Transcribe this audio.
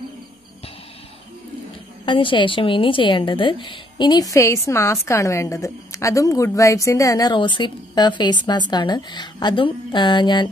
അതിനുശേഷം ഇനി ചെയ്യേണ്ടത്, ഇനി ഫേസ് മാസ്ക് ആണ് വേണ്ടത്. അതും ഗുഡ് വൈബ്സിന്റെ തന്നെ Rossi face mask ആണ്. അതും ഞാൻ